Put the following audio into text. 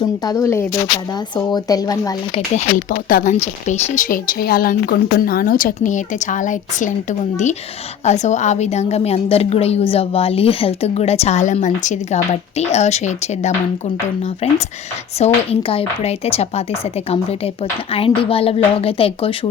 ఉంటుందో లేదో కదా, సో తెలియని వాళ్ళకైతే హెల్ప్ అవుతుందని చెప్పేసి షేర్ చేయాలనుకుంటున్నాను. చట్నీ అయితే చాలా ఎక్సలెంట్గా ఉంది. సో ఆ విధంగా మీ అందరికి కూడా యూజ్ అవ్వాలి, హెల్త్కి కూడా చాలా మంచిది కాబట్టి షేర్ చేద్దాం అనుకుంటున్నా ఫ్రెండ్స్. సో ఇంకా ఎప్పుడైతే చపాతీస్ అయితే కంప్లీట్ అయిపోతుంది. అండ్ ఇవాళ వ్లాగ్ అయితే ఎక్కువ షూట్.